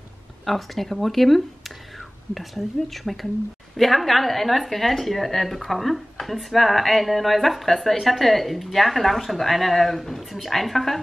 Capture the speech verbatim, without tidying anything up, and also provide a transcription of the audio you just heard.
Aufs Knäckebrot geben. Und das lasse ich mir jetzt schmecken. Wir haben gerade ein neues Gerät hier äh, bekommen. Und zwar eine neue Saftpresse. Ich hatte jahrelang schon so eine ziemlich einfache.